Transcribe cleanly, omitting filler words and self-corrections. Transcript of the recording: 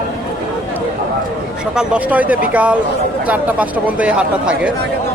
সকাল 10টা হইতে বিকাল 4টা 5টা পর্যন্ত এই হাটটা থাকে।